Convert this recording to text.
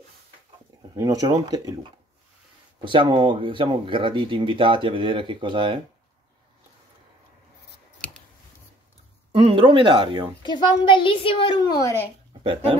Rinoceronte e lupo. Siamo graditi invitati a vedere che cosa è. Un dromedario. Che fa un bellissimo rumore. Aspetta.